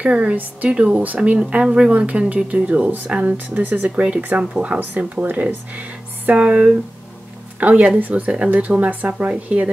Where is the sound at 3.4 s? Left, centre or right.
Right.